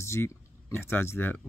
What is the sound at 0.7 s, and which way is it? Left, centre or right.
Speech, left.